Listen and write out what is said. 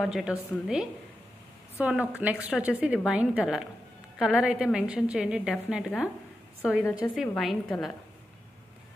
Georgette వస్తుంది. So next వచ్చేసి ఇది wine colour. Colour అయితే మెన్షన్ చేయండి డెఫినెట్గా. సో ఇది వచ్చేసి వైన్ కలర్.